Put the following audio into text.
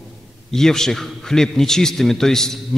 евших хлеб нечистыми, то есть